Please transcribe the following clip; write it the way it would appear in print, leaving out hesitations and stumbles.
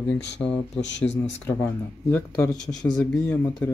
Większa płaszczyzna skrawania. Jak tarcza się zabija, materiał.